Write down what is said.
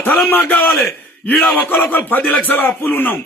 స్థలం మాకు కావాలి. ఈడ ఒక్కరొకరు 10 లక్షల అప్పులు ఉన్నాం.